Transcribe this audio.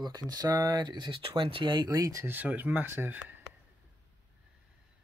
Look inside, it says 28 litres, so it's massive.